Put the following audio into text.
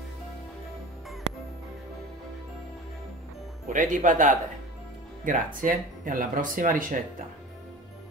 Purè di patate. Grazie e alla prossima ricetta!